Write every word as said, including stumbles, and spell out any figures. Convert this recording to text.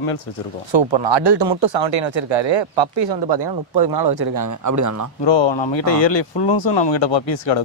Males வச்சிருக்கோம். சூப்பர்ண்ணா. Adult மட்டும் செவன்டீன் வச்சிருக்காரு. பப்பீஸ் வந்து பார்த்தீங்கன்னா முப்பதுக்கு மேலே வச்சிருக்காங்க. அப்படிதாண்ணா? ப்ரோ நம்மகிட்ட இயர்லி ஃபுல்லும்ஸும் நம்மகிட்ட பப்பீஸ் கிடக்கும்.